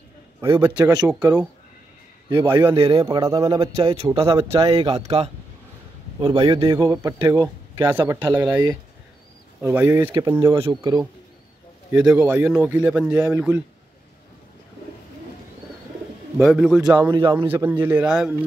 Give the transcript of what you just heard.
भाइयों बच्चे का शौक करो। ये भाइयों अंधेरे में पकड़ा था मैंने बच्चा, ये छोटा सा बच्चा है एक हाथ का। और भाइयों देखो पट्ठे को, कैसा पट्ठा लग रहा है ये। और भाइयों ये इसके पंजों का शौक करो। ये देखो भाइयों नोकीले पंजे हैं बिल्कुल भाई, बिल्कुल जामुनी जामुनी से पंजे ले रहा है।